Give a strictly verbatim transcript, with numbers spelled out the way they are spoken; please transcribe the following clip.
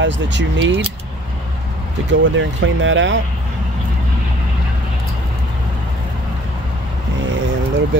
That you need to go in there and clean that out. And a little bit.